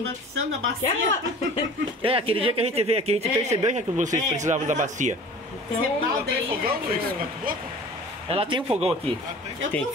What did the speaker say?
Precisando da bacia. É, aquele dia que a gente veio aqui, a gente percebeu já que vocês precisavam da bacia. Então, Ela tem fogão, Luiz? Ela tem um fogão aqui. Eu tem.